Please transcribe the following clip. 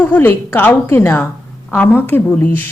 হলে কাউকে না, আমাকে বলিস।